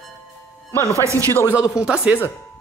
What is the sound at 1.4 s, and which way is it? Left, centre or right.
Speech, centre.